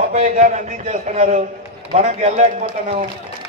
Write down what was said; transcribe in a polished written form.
గారిని అందించేస్తున్నారు, మనం వెళ్ళలేకపోతున్నాం.